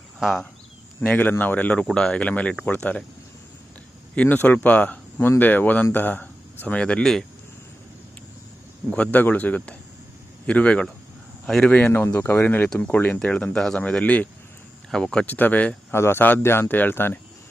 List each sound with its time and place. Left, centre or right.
0.2 s speech: centre
1.0 s speech: left
1.9 s speech: centre
2.2 s speech: left
4.1 s speech: left
6.7 s speech: centre
7.0 s speech: centre
9.1 s speech: left
11.9 s speech: left
14.8 s speech: centre
15.3 s speech: left
15.9 s speech: left